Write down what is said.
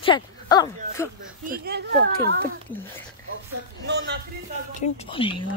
10, 11, 12, 13, 14, 15, 16, 20.